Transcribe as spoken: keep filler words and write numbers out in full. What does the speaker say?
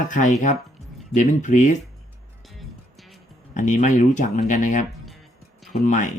ใครครับเดมินพรีส อันนี้ไม่รู้จักเหมือนกันนะครับ คนใหม่